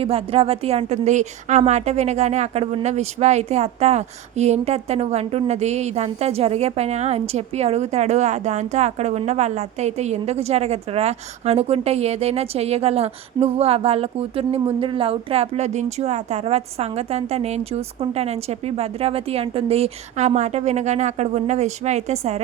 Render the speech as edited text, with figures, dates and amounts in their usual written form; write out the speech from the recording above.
భద్రావతి అంటుంది. ఆ మాట వినగానే అక్కడ ఉన్న విశ్వ అయితే అత్త ఏంటత్త నువ్వు అంటున్నది, ఇదంతా జరిగే పనా అని చెప్పి అడుగుతాడు. దాంతో అక్కడ ఉన్న వాళ్ళ అత్త అయితే ఎందుకు జరగదురా, అనుకుంటే ఏదైనా చెయ్యగలం, నువ్వు వాళ్ళ కూతుర్ని ముందు లవ్ ట్రాప్లో దించు, ఆ తర్వాత సంగతి అంతా నేను చూసుకుంటానని చెప్పి భద్రావతి అంటుంది. ఆ మాట వినగానే అక్కడ ఉన్న విశ్వ అయితే సరే.